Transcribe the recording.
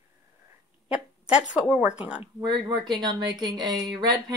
Yep, that's what we're working on. We're working on making a red